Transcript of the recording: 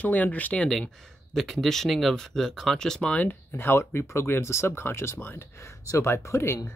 Understanding the conditioning of the conscious mind and how it reprograms the subconscious mind. So by putting